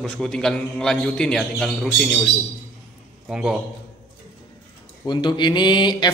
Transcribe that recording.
Bosku, tinggal ngelanjutin ya, tinggal nerusin nih bosku. Monggo. Untuk ini